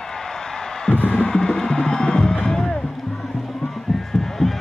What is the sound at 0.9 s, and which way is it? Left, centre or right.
Music, left.